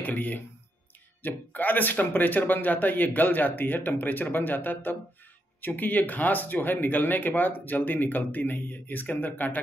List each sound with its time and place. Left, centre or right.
0.0 s speech: left